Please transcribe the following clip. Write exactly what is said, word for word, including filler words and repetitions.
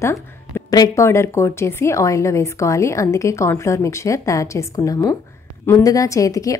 Bread powder coat చేసి ఆయిల్లో వేసుకోవాలి. అందుకే కార్న్ఫ్లోర్ మిక్చర్ తయారు చేసుకున్నాము. ముందుగా చేతికి